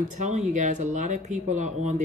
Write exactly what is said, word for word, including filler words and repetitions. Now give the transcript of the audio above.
I'm telling you guys, a lot of people are on their